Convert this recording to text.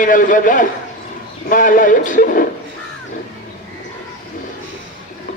البدر ما لا يكشف.